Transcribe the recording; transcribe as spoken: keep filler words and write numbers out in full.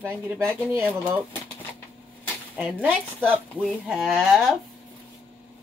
If I can get it back in the envelope. And next up we have